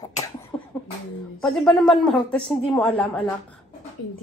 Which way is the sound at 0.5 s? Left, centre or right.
Centre.